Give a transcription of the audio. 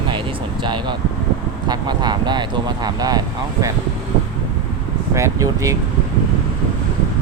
ไหนที่สนใจก็ ทักมาถามได้ โทรมาถามได้ เอ้าแฟลช หยุดอีก